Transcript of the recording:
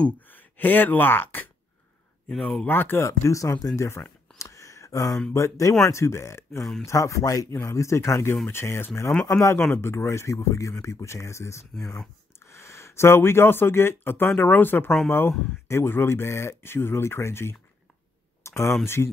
Headlock. You know, lock up. Do something different. But they weren't too bad. Top Flight, you know, at least they're trying to give them a chance, man. I'm not going to begrudge people for giving people chances, you know. So we also get a Thunder Rosa promo. It was really bad. She was really cringy. She